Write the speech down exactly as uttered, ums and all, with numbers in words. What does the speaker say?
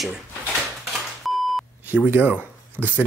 Here we go. The finish.